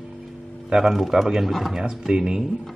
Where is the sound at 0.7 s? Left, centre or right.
Centre.